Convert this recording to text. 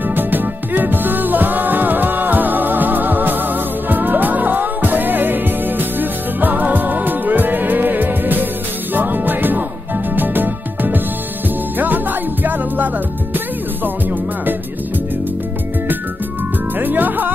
It's a long, long way. It's a long way, long way home. I know you got a lot of things on your mind, yes you do. And your heart.